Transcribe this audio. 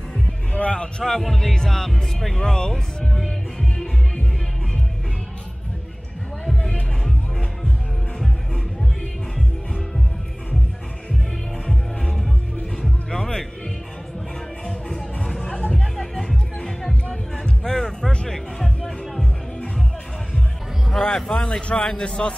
All right, I'll try one of these spring rolls. Yummy. Very refreshing. All right, finally trying this sausage.